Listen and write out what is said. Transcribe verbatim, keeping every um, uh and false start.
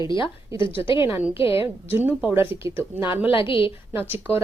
Idea. ಇದ್ರ ಜೊತೆಗೆ ನನಗೆ ಜುನ್ನು ಪೌಡರ್ ಸಿಕ್ಕಿತ್ತು. ನಾರ್ಮಲ್ ಆಗಿ ನಾವು ಚಿಕ್ಕವರ.